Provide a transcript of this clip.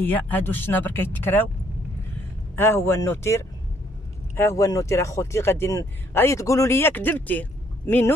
هي هادو الشنابر كيتكراو. ها هو ال notaire، ها هو ال notaire اخوتي. غادي تقولوا لي كذبتي.